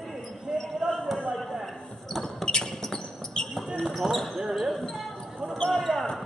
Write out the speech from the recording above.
You can't get up there like that. There you go. There it is. Put a body on.